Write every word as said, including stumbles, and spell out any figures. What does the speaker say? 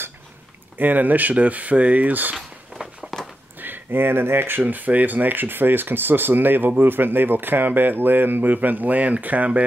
An initiative phase, and an action phase. An action phase consists of naval movement, naval combat, land movement, land combat.